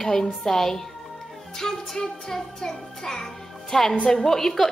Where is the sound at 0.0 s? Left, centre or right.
Centre.